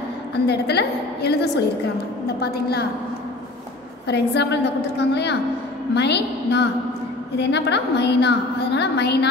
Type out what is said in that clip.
அந்த இடத்துல எழுத சொல்லியிருக்காங்க. இந்த பார்த்தீங்களா, ஃபார் எக்ஸாம்பிள் இந்த கொடுத்துருக்காங்க இல்லையா, மைனா. இது என்ன படம்? மைனா. அதனால் மைனா.